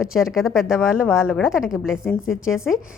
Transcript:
వచ్చారు కదా పెద్దవాళ్ళు, వాళ్ళు కూడా తనకి బ్లెస్సింగ్స్ ఇచ్చేసి.